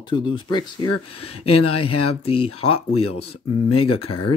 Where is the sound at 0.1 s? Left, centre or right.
Centre.